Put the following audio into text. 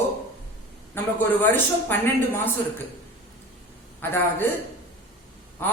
நமக்கு ஒரு வருஷம் 12 மாசம் இருக்கு. அதாவது.